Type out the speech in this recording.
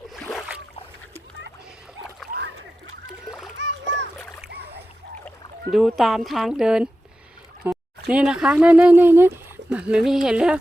ดูตามทางเดิน นี่นะคะนี่นี่นี่นี่มันไม่เห็นแล้ว